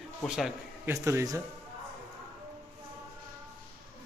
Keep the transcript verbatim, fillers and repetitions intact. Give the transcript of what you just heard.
पोसाक यस्तो रहेछ।